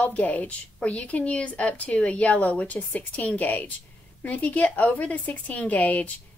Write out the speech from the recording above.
Gauge, or you can use up to a yellow, which is 16 gauge. And if you get over the 16 gauge,